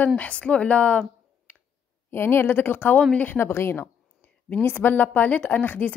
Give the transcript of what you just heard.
نحصلوا على يعني على داك القوام اللي حنا بغينا. بالنسبة la palette أنا خديت.